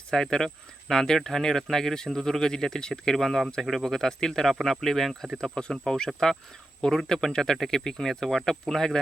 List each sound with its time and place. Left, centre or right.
0.1 s speech: centre
5.4 s cricket: left
5.7 s speech: centre